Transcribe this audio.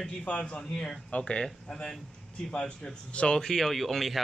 G5s on here. Okay. And then T5 strips as well. So here you only have.